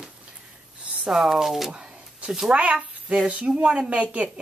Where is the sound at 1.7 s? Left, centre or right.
Right.